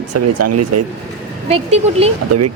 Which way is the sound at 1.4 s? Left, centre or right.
Centre.